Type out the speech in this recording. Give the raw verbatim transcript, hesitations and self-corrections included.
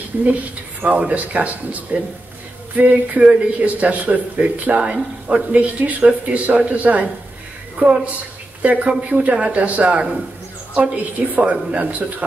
Nicht Frau des Kastens bin. Willkürlich ist das Schriftbild klein und nicht die Schrift, die es sollte sein. Kurz, der Computer hat das Sagen und ich die Folgen dann zu tragen.